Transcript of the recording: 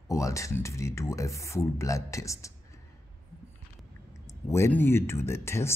Or alternatively, do a full blood test. When you do the test,